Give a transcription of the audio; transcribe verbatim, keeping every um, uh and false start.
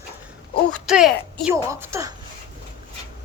Ух ти, ёпта.